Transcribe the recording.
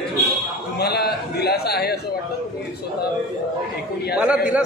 तुम्हाला दिलासा आहे असं वाटतं? तुम्ही स्वतः एकूण मला दिलासा.